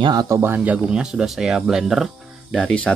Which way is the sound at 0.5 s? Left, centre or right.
Right.